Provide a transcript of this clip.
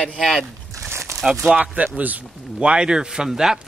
Had had a block that was wider from that